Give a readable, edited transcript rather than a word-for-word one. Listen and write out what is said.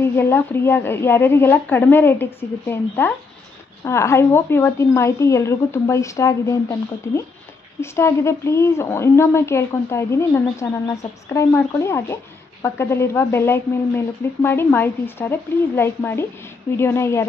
ಯಾರ್ಯಾರಿಗೆಲ್ಲ ಫ್ರೀಯಾಗಿ, ಯಾರ್ಯಾರಿಗೆಲ್ಲ ಕಡಿಮೆ ರೇಟಿಗೆ ಸಿಗುತ್ತೆ ಅಂತ. I hope ಇವತ್ತಿನ ಮಾಹಿತಿ ಎಲ್ರಿಗೂ ತುಂಬ ಇಷ್ಟ ಆಗಿದೆ ಅಂತ ಅನ್ಕೋತೀನಿ. ಇಷ್ಟ ಆಗಿದೆ ಪ್ಲೀಸ್ ಇನ್ನೊಮ್ಮೆ ಕೇಳ್ಕೊತಾ ಇದ್ದೀನಿ, ನನ್ನ ಚಾನಲ್ನ ಸಬ್ಸ್ಕ್ರೈಬ್ ಮಾಡ್ಕೊಳ್ಳಿ. ಹಾಗೆ ಪಕ್ಕದಲ್ಲಿರುವ ಬೆಲ್ ಐಕನ್ ಮೇಲೂ ಕ್ಲಿಕ್ ಮಾಡಿ. ಮಾಹಿತಿ ಇಷ್ಟ ಆದರೆ ಪ್ಲೀಸ್ ಲೈಕ್ ಮಾಡಿ. ವಿಡಿಯೋನ ಯಾರು.